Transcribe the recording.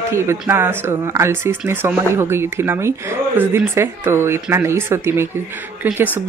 थी, इतना आलसी, इतनी सोमारी हो गई थी ना मैं कुछ दिन से, तो इतना नहीं सोती मैं, क्योंकि सुबह।